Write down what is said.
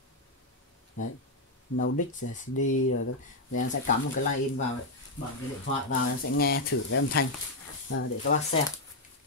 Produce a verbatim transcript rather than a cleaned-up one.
Đấy, no disc xê đê rồi, rồi em sẽ cắm một cái line in vào, bằng cái điện thoại vào, em sẽ nghe thử cái âm thanh à, để các bác xem.